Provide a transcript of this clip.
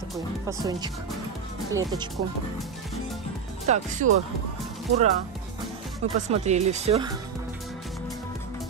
Такой фасончик, клеточку. Так, все, ура! Мы посмотрели все.